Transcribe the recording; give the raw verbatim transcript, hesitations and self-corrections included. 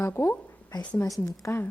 말씀하십니까?